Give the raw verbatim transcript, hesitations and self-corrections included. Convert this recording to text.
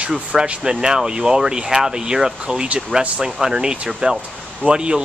True freshman now, you already have a year of collegiate wrestling underneath your belt. What do you